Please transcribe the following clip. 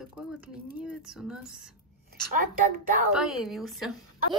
Такой вот ленивец у нас появился.